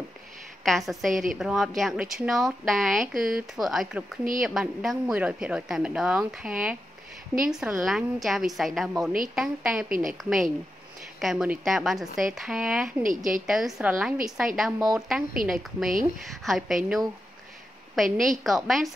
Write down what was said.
ការសរសេររៀបរាប់យ៉ាងដូច្នោះដែរ គឺធ្វើឲ្យគ្រប់គ្នាបានដឹង100%តែម្ដងថា នាងស្រឡាញ់ចាវិស័យដើមម៉ូដនេះតាំងតែពីនៅក្មេង។ កែវម៉ូនីតាបានសរសេរថា និយាយទៅស្រឡាញ់វិស័យដើមម៉ូដតាំងពីនៅក្មេង ហើយពេលនេះក៏បាន